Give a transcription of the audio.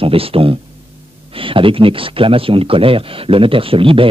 Son veston. Avec une exclamation de colère, le notaire se libère.